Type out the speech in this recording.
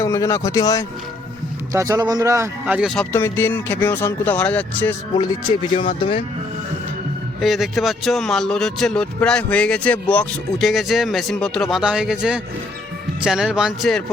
অন্যজনের ক্ষতি হয়। তা চলো বন্ধুরা, আজকে সপ্তমীর দিন খেপিমা সাউন্ড কোথাও ভাড়া যাচ্ছে বলে দিচ্ছি এই ভিডিওর মাধ্যমে। এই যে দেখতে পাচ্ছ মাল লোড হচ্ছে, লোড প্রায় হয়ে গেছে, বক্স উঠে গেছে, মেশিনপত্র বাঁধা হয়ে গেছে, চ্যানেল বাঁধছে। এরপর।